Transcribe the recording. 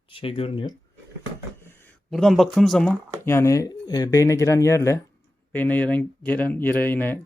şey görünüyor. Buradan baktığım zaman yani beyne giren yerle beyne gelen yere yine.